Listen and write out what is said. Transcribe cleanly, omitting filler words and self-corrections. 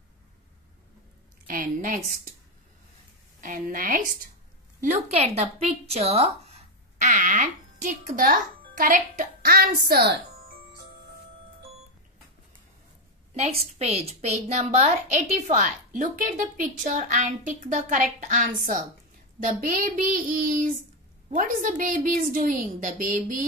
And next, look at the picture and tick the correct answer. Next page, page number 85. Look at the picture and tick the correct answer. The baby is, what is the baby is doing? The baby